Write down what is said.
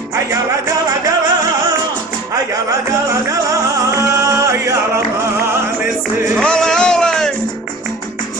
Ay, ala, yala, yala, ay, ala, yala, yala, ay, al amanecer. ¡Ole, ole!